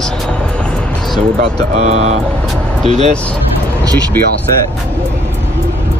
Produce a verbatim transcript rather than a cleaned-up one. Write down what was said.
So we're about to uh, do this. She should be all set.